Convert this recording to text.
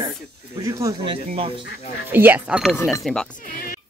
Would you close the nesting box? Yes, I'll close the nesting box.